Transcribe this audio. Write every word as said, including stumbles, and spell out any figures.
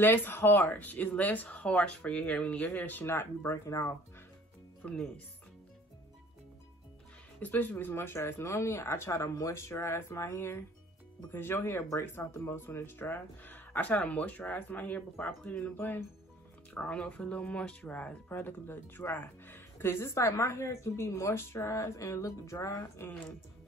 Less harsh. It's less harsh for your hair. I mean, your hair should not be breaking off from this. Especially if it's moisturized. Normally, I try to moisturize my hair because your hair breaks off the most when it's dry. I try to moisturize my hair before I put it in the bun. I don't know if it's a little moisturized. Probably look a little dry. Because it's like my hair can be moisturized and it look dry, and